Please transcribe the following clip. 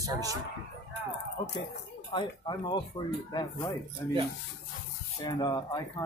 Started shooting people. Okay, I'm all for that right. I mean, and I.